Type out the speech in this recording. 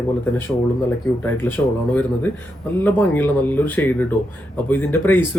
അതേപോലെ തന്നെ ഷോളും നല്ല ക്യൂട്ടായിട്ടുള്ള ഷോളാണ് വരുന്നത്. നല്ല ഭംഗിയുള്ള നല്ലൊരു ഷെയ്ഡ് കേട്ടോ. അപ്പോൾ ഇതിന്റെ പ്രൈസ്